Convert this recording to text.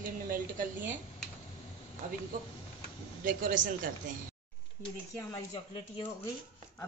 हमने मेल्ट कर लिए हैं। अब इनको डेकोरेशन करते हैं। ये देखिए हमारी चॉकलेट ये हो गई। अब।